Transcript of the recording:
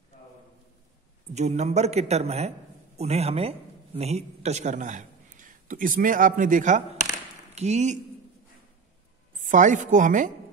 जो नंबर के टर्म है उन्हें हमें नहीं टच करना है। तो इसमें आपने देखा कि 5 को हमें